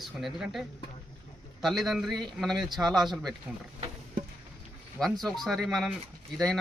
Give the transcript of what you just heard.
చేసుకుని, ఎందుకంటే తల్లిదండ్రి మన మీద చాలా ఆశలు పెట్టుకుంటారు. వన్స్ ఒకసారి మనం ఇదైనా.